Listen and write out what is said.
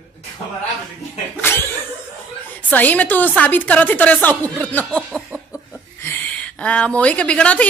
सही में तू साबित करत ही तोरे सहूर न। मोही के बिगड़ा थी।